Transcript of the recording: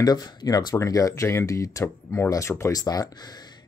Of, you know, because we're going to get J and D to more or less replace that.